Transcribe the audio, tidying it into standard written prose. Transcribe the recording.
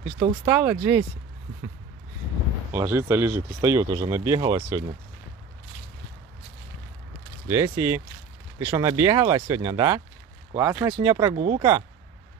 Ты что, устала, Джесси? Ложится, лежит, устает уже, набегала сегодня. Джесси, ты что, набегала сегодня, да? Классная сегодня прогулка.